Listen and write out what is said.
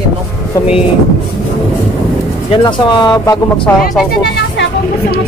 Ano, sa may yan lang sa bago mag sa South. Ganda na lang siya kung gusto mo.